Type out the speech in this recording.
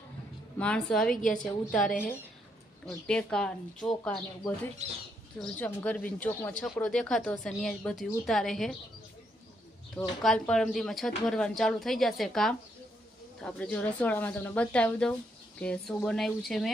માણસો આવી ગયા છે, ઉતારે છે ટેકા ને ચોકા ને એવું બધું. તો જો આમ ગરબીના ચોકમાં છકડો દેખાતો હશે, ત્યાં જ બધું ઉતારે છે. તો કાલ પરમદીમાં છત ભરવાનું ચાલુ થઈ જશે કામ. તો આપણે જો રસોડામાં તમને બતાવી દઉં કે શું બનાવ્યું છે મેં.